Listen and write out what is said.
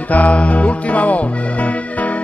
L'ultima volta.